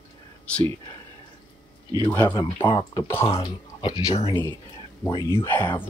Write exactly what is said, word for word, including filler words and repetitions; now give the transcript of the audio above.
See, you have embarked upon a journey where you have